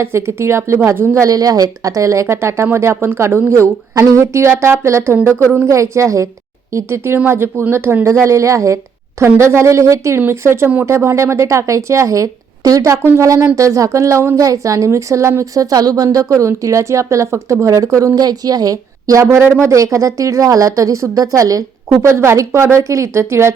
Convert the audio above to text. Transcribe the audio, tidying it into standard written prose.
की तीळ आपले भाजून झालेले आहेत. आता याला एका ताटामध्ये आपण काढून घेऊ आणि हे तीळ आता आपल्याला थंड करून घ्यायचे आहेत. इथे तीळ माझे पूर्ण थंड झालेले आहेत. थंड झालेले हे तीळ मिक्सरच्या मोठ्या भांड्यामध्ये टाकायचे आहेत. तीळ टाकून झाल्यानंतर झाकण लावून घ्यायचं आणि मिक्सरला मिक्सर चालू बंद करून तिळाची आपल्याला फक्त भरड करून घ्यायची आहे. या भरडमध्ये एखादा तीळ राहिला तरी सुद्धा चालेल. खूपच बारीक पावडर केली तर तिळाची.